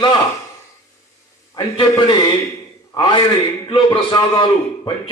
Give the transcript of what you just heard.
అని చెప్పని ఆయన ఇంట్లో ప్రసాదాలు.